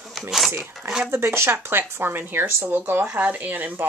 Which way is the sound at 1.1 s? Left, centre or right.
Right.